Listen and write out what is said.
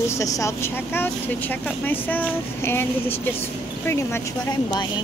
Use the self-checkout to check out myself, and this is just pretty much what I'm buying.